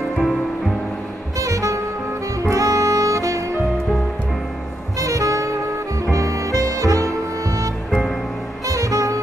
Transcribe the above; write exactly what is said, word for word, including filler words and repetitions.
(no speech)